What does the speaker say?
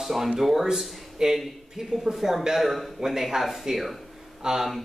On doors, and people perform better when they have fear.